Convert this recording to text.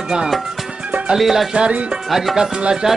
سان Ali Lashari, Haji Qasim Lashari.